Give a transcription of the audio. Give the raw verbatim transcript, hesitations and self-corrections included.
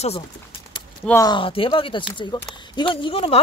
쳐서. 와, 대박이다 진짜. 이거 이건 이거는.